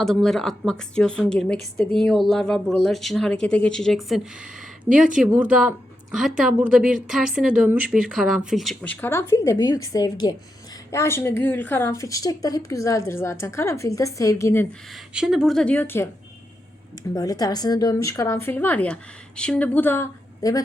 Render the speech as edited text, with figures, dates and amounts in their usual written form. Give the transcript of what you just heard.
Adımları atmak istiyorsun. Girmek istediğin yollar var. Buralar için harekete geçeceksin. Diyor ki burada, hatta burada bir tersine dönmüş bir karanfil çıkmış. Karanfil de büyük sevgi. Yani şimdi gül, karanfil, çiçekler hep güzeldir zaten. Karanfil de sevginin. Şimdi burada diyor ki böyle tersine dönmüş karanfil var ya. Şimdi bu da demek